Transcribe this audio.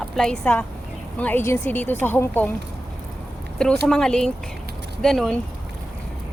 Apply sa mga agency dito sa Hong Kong through sa mga link, ganun.